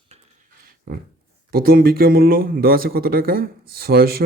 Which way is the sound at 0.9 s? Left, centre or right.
Right.